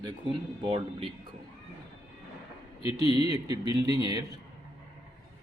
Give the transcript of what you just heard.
দেখুন বট বৃক্ষ। এটি একটি বিল্ডিংয়ের।